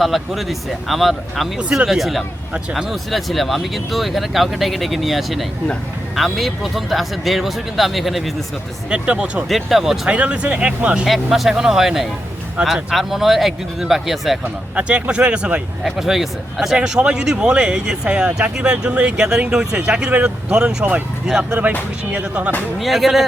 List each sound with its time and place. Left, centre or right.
0.0 s speech: centre
8.9 s speech: centre
9.5 s speech: centre
10.1 s speech: centre
11.0 s speech: centre
14.8 s speech: centre
15.8 s speech: centre
21.6 s speech: right
22.8 s speech: centre